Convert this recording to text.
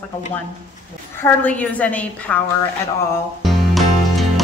Like a 1. Hardly use any power at all.